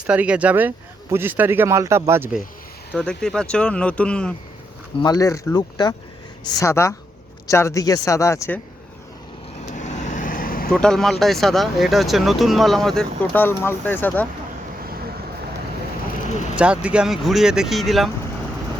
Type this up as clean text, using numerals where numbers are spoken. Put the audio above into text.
তারিখে যাবে, 25 তারিখে মালটা বাজবে। তো দেখতেই পাচ্ছ নতুন মালের লুকটা সাদা, চারদিকে সাদা আছে, টোটাল মালটাই সাদা। এটা হচ্ছে নতুন মাল আমাদের, টোটাল মালটাই সাদা। চারদিকে আমি ঘুরিয়ে দেখিয়ে দিলাম।